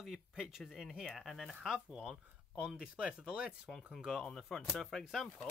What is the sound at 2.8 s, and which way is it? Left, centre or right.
Speech, centre.